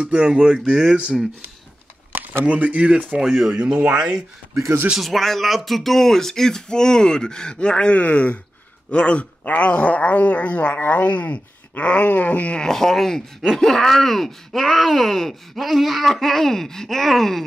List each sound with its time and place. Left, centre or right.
0.0 s speech: right
2.4 s speech: right
3.2 s speech: centre
5.0 s speech: centre; by 7.9 s left
7.9 s speech: left
12.5 s speech: centre